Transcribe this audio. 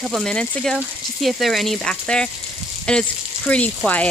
Couple minutes ago to see if there were any back there, and it's pretty quiet.